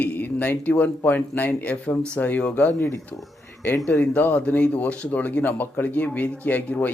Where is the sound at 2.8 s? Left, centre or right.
Left.